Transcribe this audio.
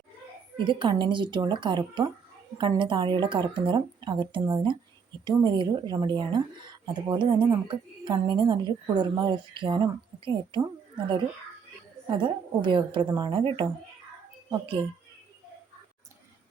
ഇത് കണ്ണിന് ചുറ്റുമുള്ള കറുപ്പ്, കണ്ണിന് താഴെയുള്ള കറുപ്പ് നിറം അകറ്റുന്നതിന് ഏറ്റവും വലിയൊരു റെമഡിയാണ്. അതുപോലെ തന്നെ നമുക്ക് കണ്ണിന് നല്ലൊരു കുളിർമ ലഭിക്കാനും ഒക്കെ ഏറ്റവും നല്ലൊരു അത് ഉപയോഗപ്രദമാണ് കേട്ടോ. ഓക്കെ.